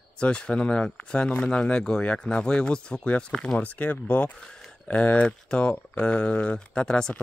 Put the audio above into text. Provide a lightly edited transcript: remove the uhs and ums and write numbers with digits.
Coś fenomenalnego jak na województwo kujawsko-pomorskie, bo ta trasa.